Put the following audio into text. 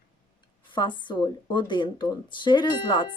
Фа, соль, один тон, через лад.